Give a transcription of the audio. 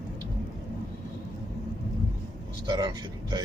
Postaram się tutaj.